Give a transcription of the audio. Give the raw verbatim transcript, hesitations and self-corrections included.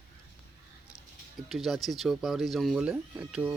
একটু যাচ্ছি চৌপাহাড়ি জঙ্গলে একটু।